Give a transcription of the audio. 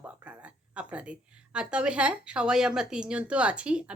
আপনাদের। আর তবে হ্যাঁ, সবাই আমরা তিনজন তো আছি।